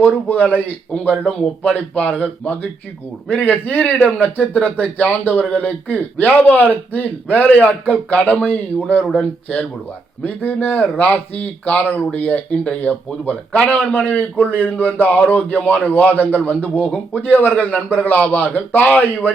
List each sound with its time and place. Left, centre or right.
0.0 s speech: left
17.6 s speech: centre
18.0 s speech: left